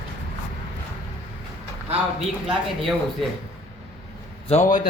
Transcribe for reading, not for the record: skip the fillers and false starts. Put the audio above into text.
હા, બીક લાગે ને એવું છે. જવું હોય તો.